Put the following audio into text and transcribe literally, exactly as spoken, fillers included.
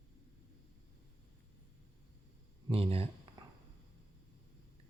นี่นะ